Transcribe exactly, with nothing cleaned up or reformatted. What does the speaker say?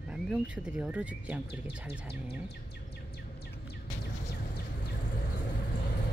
만병초들이 얼어 죽지 않고 이렇게 잘 자네.